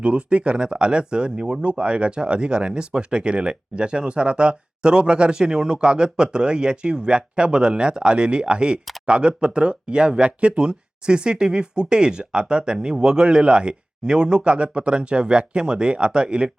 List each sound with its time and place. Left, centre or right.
0.0 s speech: right